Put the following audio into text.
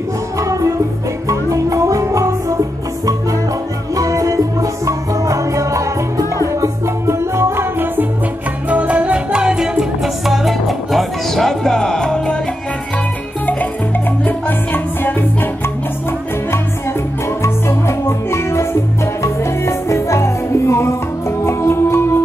Novio, pequeño buen mozo, dice que no te quiere por su forma de hablar. Además tú no lo amas porque no da la talla, no sabe complacer. Bachata. No lo haría yo, pero tendré paciencia, porque no es competencia, por eso no hay motivos para respetar.